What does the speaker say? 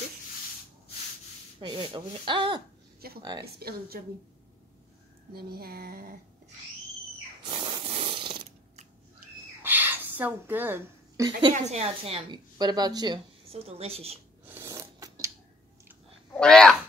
Wait, wait, over here. Ah! Careful. All right. It's a little chubby. Let me have. So good. I got 10 out of 10. What about you? So delicious. Yeah.